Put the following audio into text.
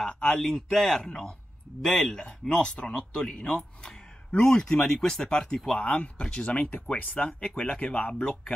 All'interno del nostro nottolino, l'ultima di queste parti qua, precisamente questa, è quella che va a bloccare.